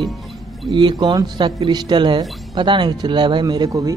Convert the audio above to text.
ये कौन सा क्रिस्टल है पता नहीं चल रहा है भाई मेरे को भी।